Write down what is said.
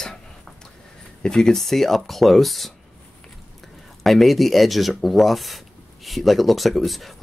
If you could see up close, I made the edges rough, like it looks like it was